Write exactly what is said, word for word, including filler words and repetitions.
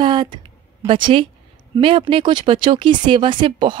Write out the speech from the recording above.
बच्चे, मैं अपने कुछ बच्चों की सेवा से बहुत।